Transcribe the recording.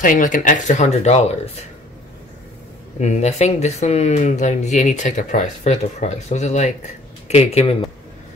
Paying like an extra $100. And I think this one, I need to check the price. Forget the price. Was it like, okay, give me.